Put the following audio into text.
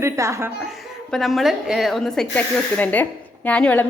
കേട്ടാ. അപ്പം നമ്മൾ ഒന്ന് സെറ്റാക്കി വെക്കുന്നുണ്ട്. ഞാനും.